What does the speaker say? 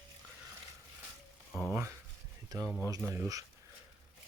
O, i to można już.